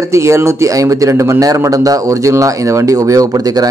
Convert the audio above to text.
752 மணி நேரம் மட்டும்தான் ஒரிஜினலாக இந்த வண்டி உபயோகப்படுத்திக்கிறாங்க.